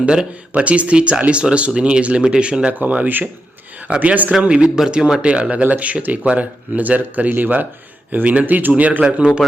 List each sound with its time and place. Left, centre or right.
0.0 s speech: right